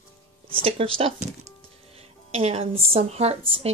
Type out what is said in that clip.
sticker stuff and some heart